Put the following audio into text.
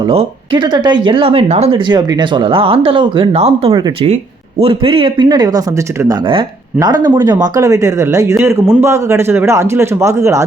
கிட்டத்தட்ட எல்லாமே நடந்துடுச்சு அப்படின்னே சொல்லலாம். அந்த அளவுக்கு நாம் தமிழர் கட்சி ஒரு பெரிய பின்னடைவை தான் சந்திச்சுட்டு இருந்தாங்க. நடந்து முடிஞ்ச மக்களவை தேர்தலில் இதற்கு முன்பாக கிடைச்சதை விட 5 லட்சம் வாக்குகள்.